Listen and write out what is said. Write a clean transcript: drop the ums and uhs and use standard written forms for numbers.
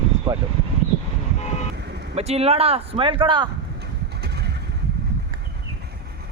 Spot. ಮಚ್ಚಿ, ಇಲ್ಲ ನೋಡ, smile ಕೊಡ.